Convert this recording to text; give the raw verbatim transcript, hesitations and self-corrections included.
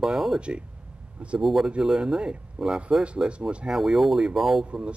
Biology. I said, well, what did you learn there? Well, our first lesson was how we all evolved from the